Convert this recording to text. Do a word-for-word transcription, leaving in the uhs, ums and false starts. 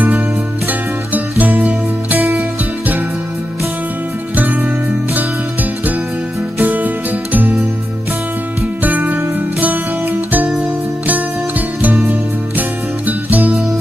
(no speech)